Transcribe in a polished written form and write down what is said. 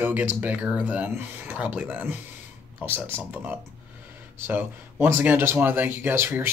gets bigger, then probably then I'll set something up. So once again, just want to thank you guys for your